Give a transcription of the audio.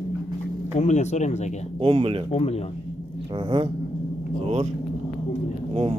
10 million so'raymiz aka. 10 million. 10 million. Aha. Zo'r. 10 million. 10.